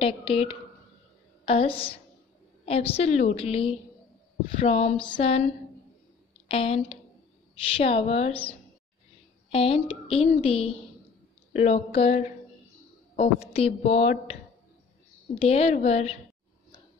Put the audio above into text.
Protected us absolutely from sun and showers. And in the locker of the boat there were